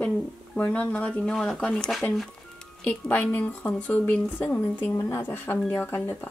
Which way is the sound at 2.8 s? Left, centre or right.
Centre.